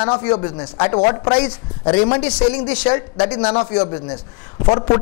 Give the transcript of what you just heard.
None of your business. At what price Raymond is selling this shirt, that is none of your business. For